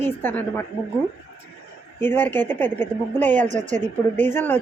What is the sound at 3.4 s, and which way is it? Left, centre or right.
Speech, right.